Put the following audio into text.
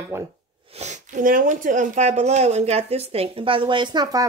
One. And then I went to Five Below and got this thing. And by the way, it's not Five.